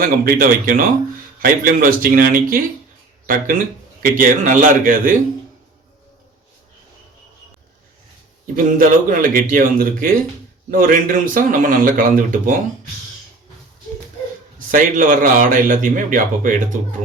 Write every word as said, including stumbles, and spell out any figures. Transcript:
தான் கம்ப்ளீட்டாக வைக்கணும். ஹை ஃப்ளேமில் வச்சிட்டிங்கன்னா அன்றைக்கி டக்குன்னு கெட்டியாயிரும், நல்லா இருக்காது. இப்போ இந்த அளவுக்கு நல்லா கெட்டியாக வந்திருக்கு. இன்னும் ஒரு ரெண்டு நிமிஷம் நம்ம நல்லா கலந்து விட்டுப்போம். சைடில் வர்ற ஆடை எல்லாத்தையுமே இப்படி அப்பப்போ எடுத்து விட்டுருவோம்.